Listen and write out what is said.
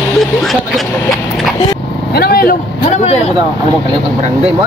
Ano man ano man? Dugay na ko ang mga kalihok ang barangay mo.